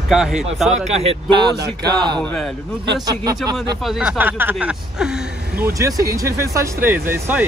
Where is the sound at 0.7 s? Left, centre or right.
Right.